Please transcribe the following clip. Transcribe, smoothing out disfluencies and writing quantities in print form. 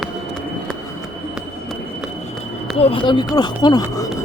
바닥 미끄러, 코너.